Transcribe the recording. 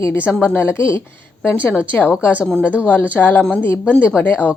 December నెలకి pension వచ్చే అవకాశం ఉండదు. వాళ్ళు చాలామంది ఇబ్బంది పడే అవకాశం.